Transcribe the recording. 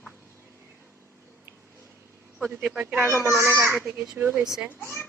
অতিথি পাখির আগমন অনেক আগে থেকে শুরু হয়েছে।